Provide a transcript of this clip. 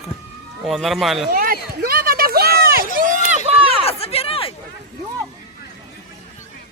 О, нормально. Лева, давай! Лева! Лева, забирай! Лева!